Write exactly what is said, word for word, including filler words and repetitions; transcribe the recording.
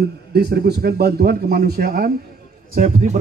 Distribusikan bantuan kemanusiaan safety.